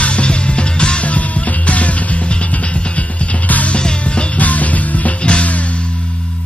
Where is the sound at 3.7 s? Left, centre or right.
Left.